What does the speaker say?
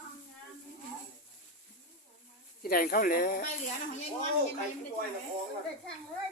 ที่ใดเขาแหละ ไม่เหลือนะของยายนวลยายน้อยไม่ได้ช่างเลย ได้ช่างเลย